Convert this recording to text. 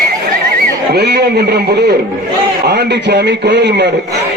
வெள்ளியங்குன்றம் புதூர் ஆண்டிச்சாமி கோயில் மாடு.